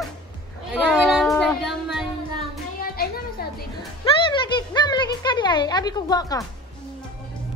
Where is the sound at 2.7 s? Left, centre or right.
Left.